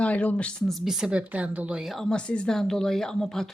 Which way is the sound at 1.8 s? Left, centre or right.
Centre.